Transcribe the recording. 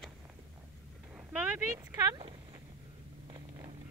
Mama Beats, come.